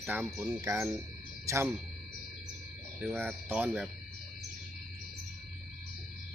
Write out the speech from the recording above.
ตามผลการชำ หรือว่าตอนแบบ